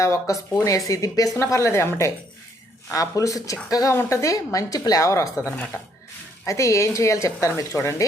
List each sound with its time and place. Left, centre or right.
0.0 s a woman's voice: left
6.4 s a woman's voice: left